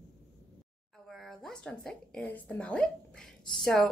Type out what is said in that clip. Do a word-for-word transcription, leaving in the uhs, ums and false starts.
Our last drumstick is the mallet. So